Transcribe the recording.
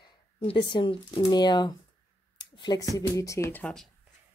ein bisschen mehr Flexibilität hat.